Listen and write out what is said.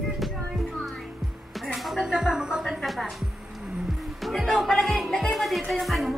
Ayan, open ka pa, mag-open ka pa. Dito, palagay, lagay mo dito yung ano mo.